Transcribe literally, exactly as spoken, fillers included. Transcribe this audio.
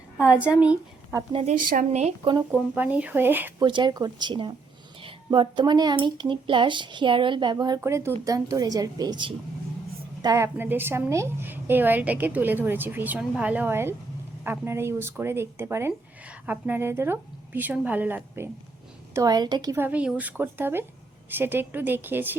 আজ আমি আপনাদের সামনে কোনো কোম্পানির হয়ে প্রচার করছি না। বর্তমানে আমি clinic plus hair oil ব্যবহার করে দুর্দান্ত রেজাল্ট পেয়েছি, তাই আপনাদের সামনে এই অয়েলটাকে তুলে ধরেছি। ভীষণ ভালো অয়েল, আপনারা ইউজ করে দেখতে পারেন, আপনাদেরও ভীষণ ভালো লাগবে। তো অয়েলটা কিভাবে ইউজ করতে হবে সেটা একটু দেখিয়েছি।